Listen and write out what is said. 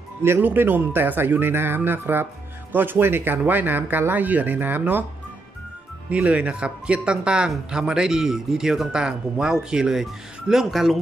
เลี้ยงลูกด้วยนมแต่อาศัยอยู่ในน้ำนะครับ ก็ช่วยในการว่ายน้ำการล่าเหยื่อในน้ำเนาะ นี่เลยนะครับเกล็ดต่างๆทำมาได้ดี detail ต่างๆ ผมว่าโอเคเลย เรื่องของการลง